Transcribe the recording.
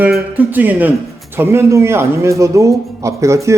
특징 있는 전면동이 아니면서도 앞에가 트여.